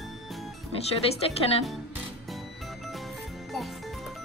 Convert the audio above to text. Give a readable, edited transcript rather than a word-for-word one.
Make sure they stick, Kenneth. Yes.